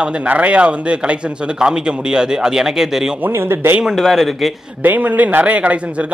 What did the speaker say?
வந்து நிறைய வந்து கலெக்ஷன்ஸ் வந்து காமிக்க முடியாது, அது எனக்கே தெரியும். ஒன்னு வந்து டைமண்ட் வேற இருக்கு, டைமண்ட்லயும் நிறைய கலெக்ஷன்ஸ் இருக்கு.